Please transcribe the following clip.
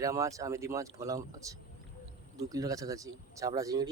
মাছ, Amedi মাছ, ভোলা মাছ 2 কিলোর কাছাকাছি, চাপড়া চিংড়ি।